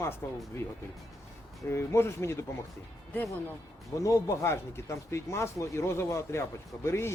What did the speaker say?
Масло в двигатель. Можеш мені допомогти? Де воно? Воно в багажнику, там стоїть масло і розова тряпочка. Бери.